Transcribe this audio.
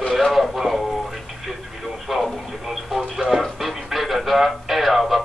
Yaka mpona korectifier biloko mosusu, mpona kobongisa biloko mosusu, po déjà Baby Black aza un ya.